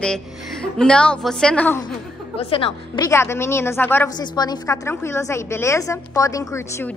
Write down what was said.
Não, você não. Você não. Obrigada, meninas. Agora vocês podem ficar tranquilas aí, beleza? Podem curtir o